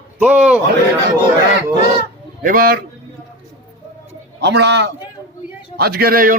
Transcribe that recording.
তো এবার আমরা আজকের এই।